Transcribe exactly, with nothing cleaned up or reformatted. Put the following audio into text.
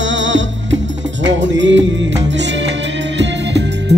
Qoning.